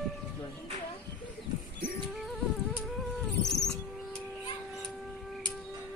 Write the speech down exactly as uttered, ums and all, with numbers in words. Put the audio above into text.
Bye.